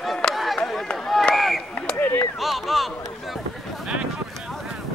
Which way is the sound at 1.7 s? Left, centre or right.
Centre.